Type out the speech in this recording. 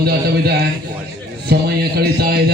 ಆಟವಿದೆ, ಸಮಯ ಕಳೀತಾ ಇದೆ.